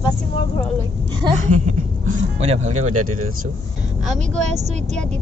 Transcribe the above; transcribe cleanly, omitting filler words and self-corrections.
বাচিমৰ ঘৰলৈ। কৈ দিয়া, ভালকৈ কৈ দিয়া ডিটেইলছটো। আমি গৈ আছো এতিয়া।